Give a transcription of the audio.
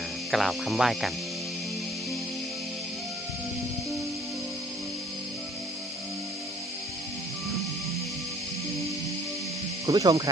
กล่าวคำไหว้กัน คุณผู้ชมคร